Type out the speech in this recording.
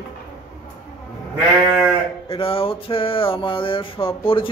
এটা হচ্ছে আমাদের সব পরিচিত।